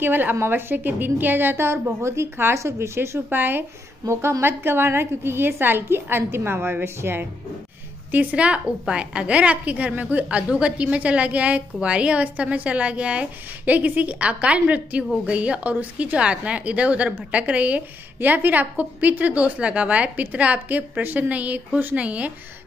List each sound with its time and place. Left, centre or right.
0.0 s a woman's voice: right
3.3 s a woman's voice: right
4.1 s a woman's voice: right
8.1 s a woman's voice: right